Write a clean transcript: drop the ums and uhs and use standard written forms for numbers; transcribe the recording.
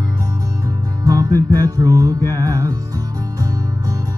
Pumping petrol gas.